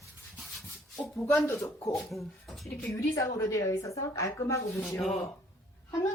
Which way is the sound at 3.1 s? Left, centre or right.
Left.